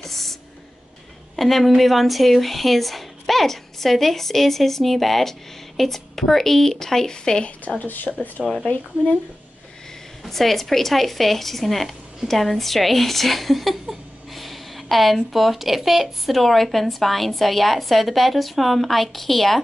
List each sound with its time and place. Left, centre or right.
0.0 s a sound: centre
1.3 s speech: centre
7.8 s speech: left
8.4 s speech: centre
10.3 s speech: centre